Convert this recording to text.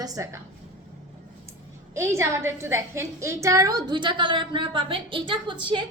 টাকা। এই জামাটা একটু দেখেন, এইটারও দুইটা কালার আপনারা পাবেন। এটা হচ্ছে